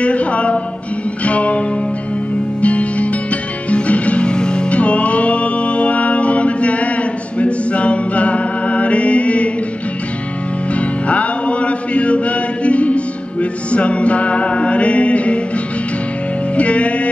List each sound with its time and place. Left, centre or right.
0.0 s music: left
2.6 s music: left
10.8 s music: left
16.5 s music: left